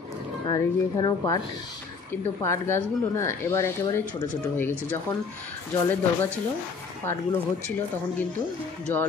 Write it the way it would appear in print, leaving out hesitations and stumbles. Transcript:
আর এই যে এখানেও পাট, কিন্তু পাট গাছগুলো না এবার একেবারে ছোট ছোট হয়ে গেছে। যখন জলের দরকার ছিল, পাটগুলো হচ্ছিল, তখন কিন্তু জল।